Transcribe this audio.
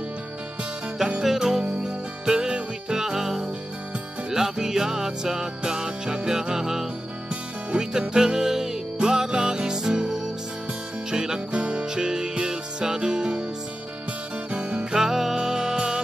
Dar te rog, nu te uita la viața ta cea grea, uită-te doar la Isus, ce la cruce El s-a dus, ca